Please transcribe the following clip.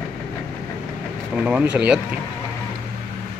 Teman-teman bisa lihat.